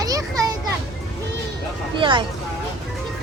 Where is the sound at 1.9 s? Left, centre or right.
Centre.